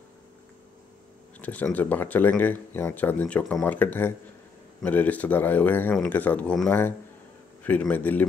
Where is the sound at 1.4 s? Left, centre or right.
Centre.